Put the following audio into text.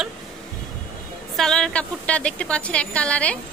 সালোয়ারের কাপড়টা দেখতে পাচ্ছেন এক কালারে।